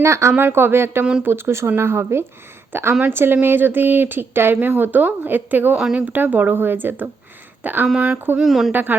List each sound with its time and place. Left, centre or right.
0.0 s speech: right
0.3 s speech: right
3.4 s a sound: right
5.7 s speech: centre
6.0 s a sound: right
7.6 s speech: right
7.9 s speech: centre
8.4 s speech: centre
8.7 s a sound: right